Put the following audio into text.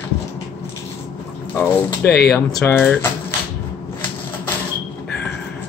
All day I'm tired.